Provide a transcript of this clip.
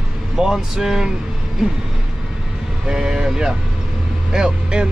Monsoon, and yeah. And